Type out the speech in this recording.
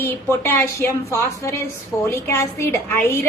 Potassium, phosphorus, folic acid, iron.